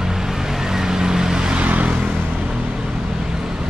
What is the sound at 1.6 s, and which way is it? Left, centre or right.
Vehicle, right.